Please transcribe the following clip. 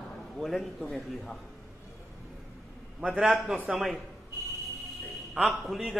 બોલંતુ મે બીહા. મધરાતનો સમય, આંખ ખુલી.